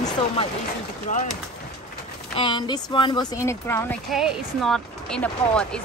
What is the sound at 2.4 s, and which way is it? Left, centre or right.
Speech, centre.